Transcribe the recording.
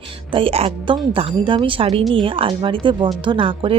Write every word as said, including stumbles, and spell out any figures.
তাই একদম দামি দামি শাড়ি নিয়ে আলমারিতে বন্ধ না করে।